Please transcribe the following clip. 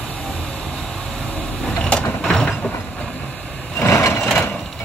(no speech)